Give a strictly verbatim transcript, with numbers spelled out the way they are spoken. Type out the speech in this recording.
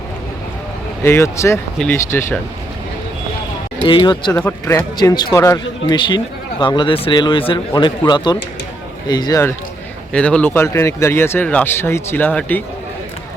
এই হচ্ছে হিলি স্টেশন। এই হচ্ছে দেখো ট্র্যাক চেঞ্জ করার মেশিন, বাংলাদেশ রেলওয়েজের, অনেক পুরাতন। এই যে, আর এই দেখো লোকাল ট্রেন দাঁড়িয়ে আছে, রাজশাহী চিলাহাটি।